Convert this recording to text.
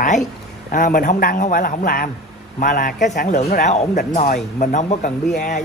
Mình không đăng không phải là không làm, mà là cái sản lượng nó đã ổn định rồi, mình không có cần PR.